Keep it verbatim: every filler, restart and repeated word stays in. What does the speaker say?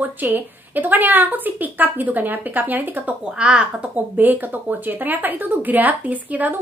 C. Itu kan yang angkut si pickup gitu kan ya. Pickupnya nanti ke toko A, ke toko B, ke toko C. Ternyata itu tuh gratis. Kita tuh.